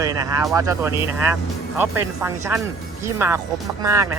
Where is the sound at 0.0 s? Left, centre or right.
Centre.